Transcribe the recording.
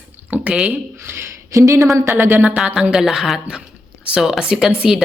Okay? Hindi naman talaga natatanggal lahat. So, as you can see,